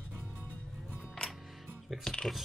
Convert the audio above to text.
We have to put